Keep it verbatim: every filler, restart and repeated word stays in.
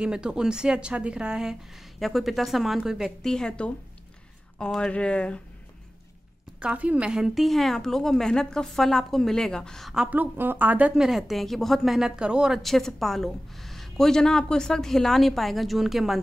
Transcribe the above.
में तो उनसे अच्छा दिख रहा है, या कोई पिता समान कोई व्यक्ति है तो। और काफ़ी मेहनती हैं आप लोग और मेहनत का फल आपको मिलेगा। आप लोग आदत में रहते हैं कि बहुत मेहनत करो और अच्छे से पालो। कोई जना आपको इस वक्त हिला नहीं पाएगा जून के मंथ।